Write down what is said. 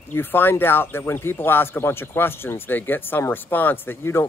You find out that when people ask a bunch of questions, they get some response that you don't